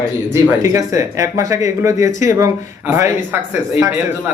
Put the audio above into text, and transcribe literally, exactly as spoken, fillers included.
জি, জি ভাই, জি। ঠিক আছে, এক মাস আগে এগুলো দিয়েছি এবং ভাই সাকসেস এই ভাইয়ের জন্য।